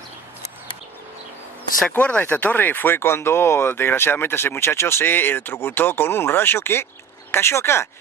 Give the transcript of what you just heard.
¿Se acuerda de esta torre? Fue cuando desgraciadamente ese muchacho se electrocutó con un rayo que cayó acá.